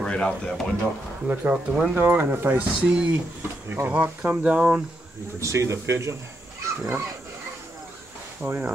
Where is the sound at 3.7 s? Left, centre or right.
Right.